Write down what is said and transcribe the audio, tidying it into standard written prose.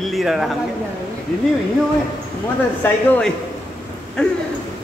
दिल्ली रहेर दिल्ली हिँड्नु म त साइको है।